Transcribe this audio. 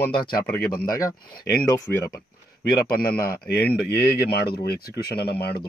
ಚಾಪ್ಟರ್ಗೆ ಬಂದಾಗ end of Veerappan, ವೀರಪ್ಪನನ್ನ end ಹೇಗೆ ಮಾಡಿದ್ರು, ಎಕ್ಸಿಕ್ಯೂಷನ್ ಅನ್ನ ಮಾಡಿದ್ರು.